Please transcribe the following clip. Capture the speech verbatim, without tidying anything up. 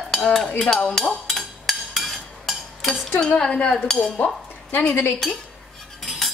ഇതാവുമ്പോൾ just ഒന്ന് അതിന്റെ അത് പോകുമ്പോൾ ഞാൻ ഇതിലേക്ക്